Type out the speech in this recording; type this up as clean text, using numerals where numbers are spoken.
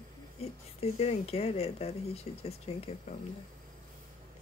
He still didn't get it that he should just drink it from the.